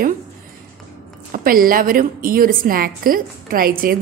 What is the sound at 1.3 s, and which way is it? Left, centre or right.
A woman's voice, right.